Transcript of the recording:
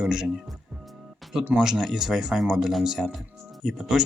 Тут можна із Wi-Fi модулем взяти. І потужність.